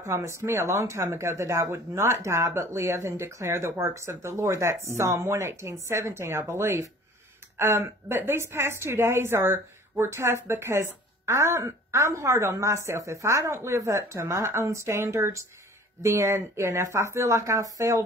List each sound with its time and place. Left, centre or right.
0.0 s a woman's voice: right